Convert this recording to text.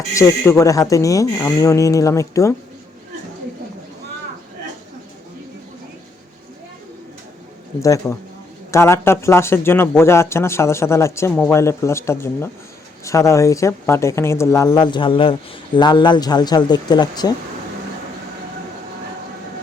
একটু করে হাতে নিয়ে, আমিও নিয়ে নিলাম একটু। দেখো কালারটা ফ্ল্যাশের জন্য বোঝা যাচ্ছে না, সাদা সাদা লাগছে মোবাইলের ফ্ল্যাশটার জন্য সাদা হয়ে গেছে, বাট এখানে কিন্তু লাল লাল ঝাল, লাল লাল ঝাল ঝাল দেখতে লাগছে।